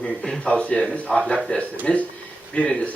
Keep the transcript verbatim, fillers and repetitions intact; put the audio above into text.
Bugünkü tavsiyemiz, ahlak dersimiz birincisi.